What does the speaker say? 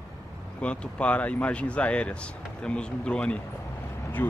quanto para imagens aéreas. Temos um drone de